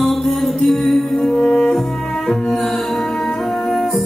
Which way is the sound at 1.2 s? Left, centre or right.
Centre.